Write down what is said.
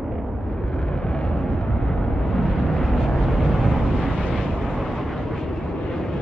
(no speech)